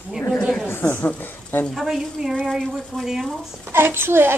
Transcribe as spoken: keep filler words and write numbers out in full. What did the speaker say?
And How about you, Mary? Are you working with animals? Actually, I.